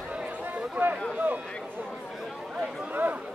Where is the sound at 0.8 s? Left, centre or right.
Right.